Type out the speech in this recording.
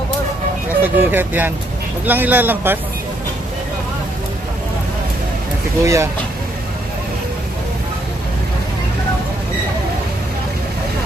Kaya sa guhit yan. Huwag lang ilalampas. Yan si Kuya.